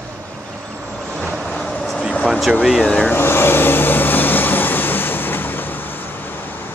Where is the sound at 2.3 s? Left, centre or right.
Centre.